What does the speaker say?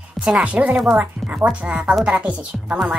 Цена шлюза любого от 1500. По-моему,